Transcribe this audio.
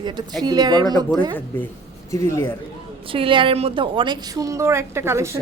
এটা থ্রি লেয়ারের একদম গলাটা ভরে মধ্যে, থাকবে, 3 লেয়ার। 3 লেয়ারের মধ্যে অনেক সুন্দর একটা কালেকশন।